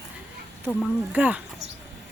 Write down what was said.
Ito, mangga.